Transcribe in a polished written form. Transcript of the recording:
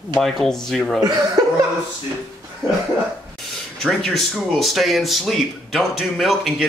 Michael 0. Roasted. Drink your school, stay and sleep. Don't do milk and get